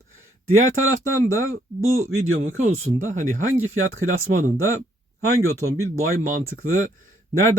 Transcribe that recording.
Diğer taraftan da bu videomun konusunda hani hangi fiyat klasmanında hangi otomobil bu ay mantıklı, nereden